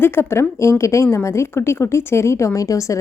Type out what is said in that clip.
அதுக்கப்புறம் என்கிட்ட இந்த மாதிரி குட்டி குட்டி செரி டொமேட்டோஸ்.